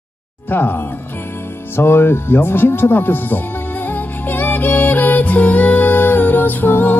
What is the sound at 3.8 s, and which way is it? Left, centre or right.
Music, left.